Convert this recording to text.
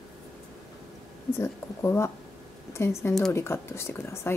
まずここは点線通りカットしてください。